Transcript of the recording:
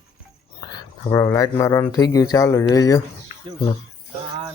આપણે લાઇટ મારવાનું થઈ ગયું, ચાલો જોઈ લો.